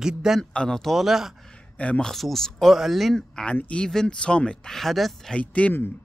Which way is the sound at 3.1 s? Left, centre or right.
Centre.